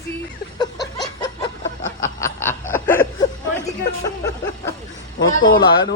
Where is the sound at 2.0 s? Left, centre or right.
Centre.